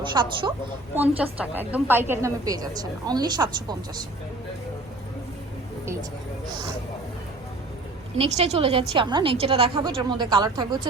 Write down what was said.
750 টাকা, একদম পাইকারি দামে পেয়ে যাচ্ছেন, অনলি 750। এই যে নেক্সটে চলে যাচ্ছি আমরা। নেক্সট যেটা দেখাবো, এটার মধ্যে কালার থাকবে হচ্ছে।